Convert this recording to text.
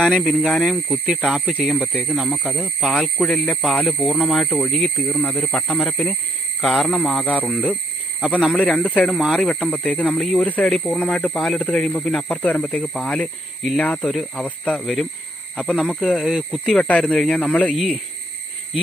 പിൻകാനയും കുത്തി ടാപ്പ് ചെയ്യുമ്പോഴത്തേക്ക് നമുക്കത് പാൽക്കുഴലിലെ പാല് പൂർണ്ണമായിട്ട് ഒഴുകി തീർന്ന് അതൊരു പട്ടമരപ്പിന് കാരണമാകാറുണ്ട്. അപ്പം നമ്മൾ രണ്ട് സൈഡും മാറി വെട്ടുമ്പോഴത്തേക്ക് നമ്മൾ ഈ ഒരു സൈഡിൽ പൂർണ്ണമായിട്ട് പാലെടുത്ത് കഴിയുമ്പോൾ പിന്നെ അപ്പുറത്ത് വരുമ്പോഴത്തേക്ക് പാല് ഇല്ലാത്തൊരു അവസ്ഥ വരും. അപ്പം നമുക്ക് കുത്തി വെട്ടായിരുന്നു കഴിഞ്ഞാൽ നമ്മൾ ഈ